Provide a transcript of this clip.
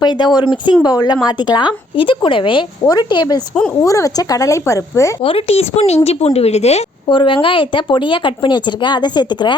இப்போ இதை ஒரு மிக்சிங் பவுலில் மாற்றிக்கலாம். இது கூடவே 1 டேபிள் ஸ்பூன் ஊற வச்ச கடலை பருப்பு, 1 டீஸ்பூன் இஞ்சி பூண்டு விழுது, ஒரு வெங்காயத்தை பொடியாக கட் பண்ணி வச்சுருக்கேன், அதை சேர்த்துக்கிறேன்.